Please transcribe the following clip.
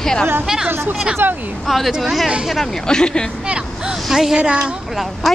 해람. 소정이. 아, 네, 저는 해람이요. 해람. Hi, Hera. Hola.